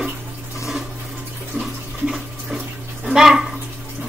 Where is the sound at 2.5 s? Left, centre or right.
Centre.